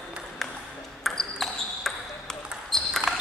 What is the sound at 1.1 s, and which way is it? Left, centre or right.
Basketball bounce, centre.